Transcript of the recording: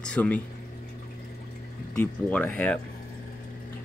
To me. Deep water hap.